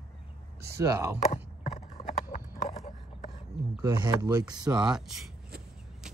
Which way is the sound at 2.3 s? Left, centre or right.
Left.